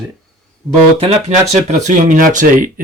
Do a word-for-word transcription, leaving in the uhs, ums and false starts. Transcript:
Bo te napinacze pracują inaczej.